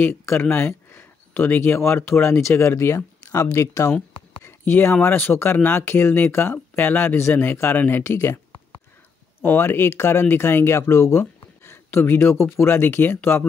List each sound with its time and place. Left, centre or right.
0.1 s speech: left
4.4 s a sound: left
5.0 s speech: left
9.4 s speech: left